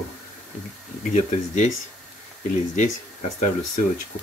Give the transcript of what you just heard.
Где-то здесь или здесь оставлю ссылочку.